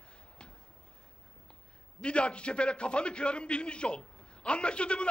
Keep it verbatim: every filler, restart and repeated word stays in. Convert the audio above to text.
Bir dahaki sefere kafanı kırarım bilmiş ol. Anlaşıldı mı?